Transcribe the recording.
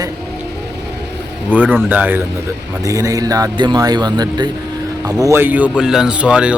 വീടുണ്ടായിരുന്നത്. മദീനയിൽ ആദ്യമായി വന്നിട്ട് അബൂ അയ്യൂബുൽ അൻസ്വാരി.